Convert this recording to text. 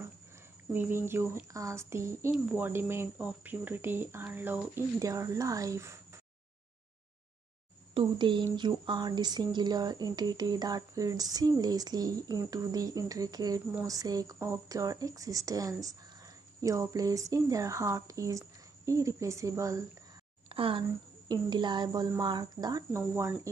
viewing you as the embodiment of purity and love in their life. To them, you are the singular entity that fits seamlessly into the intricate mosaic of their existence. Your place in their heart is irreplaceable, an indelible mark that no one